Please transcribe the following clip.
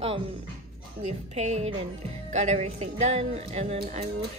We've paid and got everything done, and then I will